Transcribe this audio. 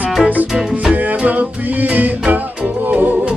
Place will never be our own.